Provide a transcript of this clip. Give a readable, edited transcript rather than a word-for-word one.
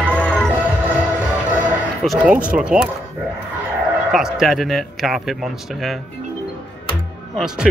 It was close to a clock. That's dead, isn't it? Carpet monster, yeah. Oh, that's two.